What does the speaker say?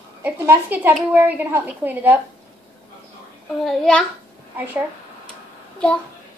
If the mess gets everywhere, are you going to help me clean it up? Yeah. Are you sure? Yeah.